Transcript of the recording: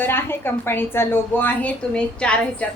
आहे, कंपनीचा लोगो आहे. तुम्ही चार ह्याच्यात.